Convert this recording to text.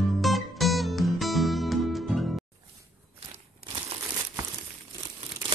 (no speech)